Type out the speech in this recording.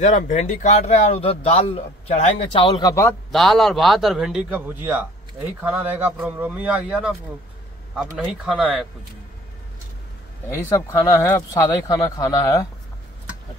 इधर हम भिंडी काट रहे हैं और उधर दाल चढ़ाएंगे चावल का बाद। दाल और भात और भिंडी का भुजिया, यही खाना रहेगा। रोमी आ गया ना, अब नहीं खाना है कुछ भी, यही सब खाना है। अब सादा ही खाना खाना है।